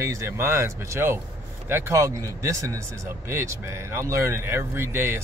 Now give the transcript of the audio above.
Change their minds, but yo, that cognitive dissonance is a bitch, man. I'm learning every day.